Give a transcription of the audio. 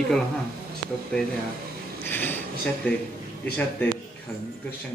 Koj los ha, tsis tau tes li. Ib sab tes, ib sab tes khaws koj seem.